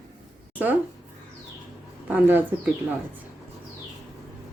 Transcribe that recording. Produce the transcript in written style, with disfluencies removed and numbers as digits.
असं तांदळाचं पीठ लावायचं.